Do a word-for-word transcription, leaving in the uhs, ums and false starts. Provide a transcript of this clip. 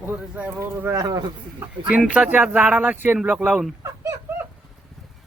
चिंचाच्या झाडाला chain block लावून.